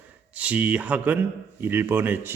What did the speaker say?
지학은 1번의